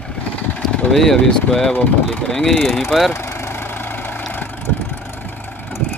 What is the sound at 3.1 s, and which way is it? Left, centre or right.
Vehicle, left.